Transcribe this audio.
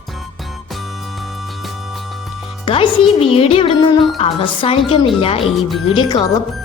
Guys, ഈ video ഇവിടെ നിന്നും അവസാനിക്കുന്നില്ല. ഈ വീഡിയോക്ക്.